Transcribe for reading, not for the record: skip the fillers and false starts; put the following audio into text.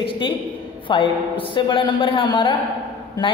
65। उससे बड़ा नंबर है हमारा।